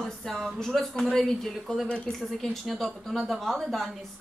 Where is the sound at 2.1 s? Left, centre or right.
Centre.